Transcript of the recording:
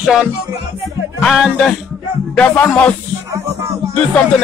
And Biafran must do something.